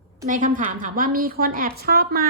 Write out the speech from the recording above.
ในคำถามถามว่ามีคนแอบชอบไหม